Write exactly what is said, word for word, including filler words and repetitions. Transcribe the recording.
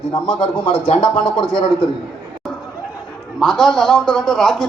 దీని అమ్మ కడుపు మన జెండా పండుగ కూడా చీర అడుగుతారు వీళ్ళు. మగాళ్ళు ఎలా ఉంటారంటే రాఖీ.